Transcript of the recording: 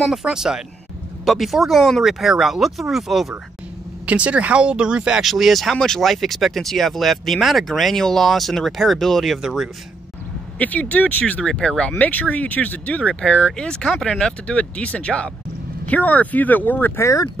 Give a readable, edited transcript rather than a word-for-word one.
On the front side. But before going on the repair route, look the roof over. Consider how old the roof actually is, how much life expectancy you have left, the amount of granule loss, and the repairability of the roof. If you do choose the repair route, make sure who you choose to do the repair is competent enough to do a decent job. Here are a few that were repaired.